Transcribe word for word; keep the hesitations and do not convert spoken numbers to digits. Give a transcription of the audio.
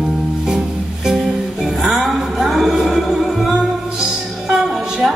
Un danse à la.